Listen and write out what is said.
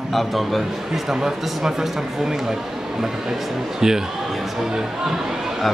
I've done both. He's done both. This is my first time performing like on like a big stage. Yeah. Yeah. So yeah.